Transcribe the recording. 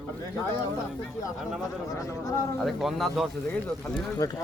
আরে কন্যা ধরছে দেখিস খালি।